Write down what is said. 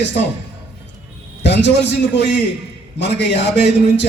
ఇస్తాం. పెంచవలసింది పోయి మనకి 55 నుంచి